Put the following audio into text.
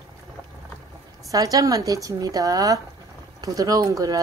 살짝만 데칩니다. 부드러운 거라.